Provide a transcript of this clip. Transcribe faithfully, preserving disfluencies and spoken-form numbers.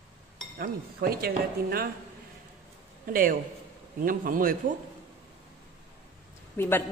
Đó, mình khuấy cho gelatin nó nó đều. Mình ngâm khoảng mười phút. Mình bật.